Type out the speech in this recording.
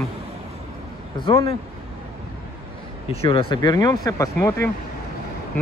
Зоны. Еще раз обернемся, посмотрим.